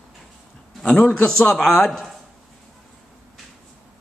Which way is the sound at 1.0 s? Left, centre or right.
Left.